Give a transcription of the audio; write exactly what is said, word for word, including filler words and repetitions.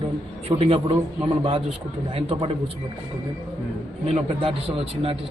Shooting అప్పుడు మమ్మల్ని బాగా చూసుకుంటుండే, ఆయనతో పాటు కూర్చోబెట్టుకుంటుండే. నేను పెద్ద ఆర్టిస్ట్, చిన్న ఆర్టిస్ట్.